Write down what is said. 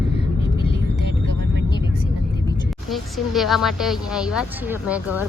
We believe that ગવર્મેન્ટની vaccine જ દેવી જોઈએ. વેક્સિન દેવા માટે અહીંયા આવ્યા છીએ અમે.